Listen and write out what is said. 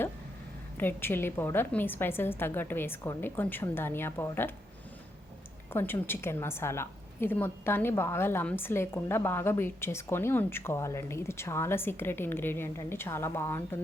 Red chilli powder, మీ spices తగ్గట్టు వేసుకోండి. కొంచెం ధనియా పౌడర్, కొంచెం చికెన్ మసాలా. ఇది మొత్తాన్ని బాగా లమ్స్ లేకుండా బాగా బీట్ చేసుకొని ఉంచుకోవాలండి. ఇది చాలా సీక్రెట్ ఇంగ్రీడియంట్ అండి, చాలా బాగుంటుంది.